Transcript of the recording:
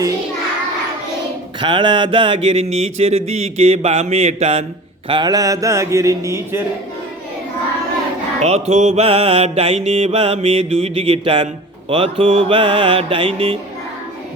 খাড়া দাগের নিচের দিকে বামে টান, খাড়া দাগের নিচের অথবা ডাইনে বামে দুই দিকে টান, অথবা ডাইনে।